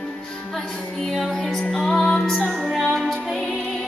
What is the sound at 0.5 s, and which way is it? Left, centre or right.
Music, centre.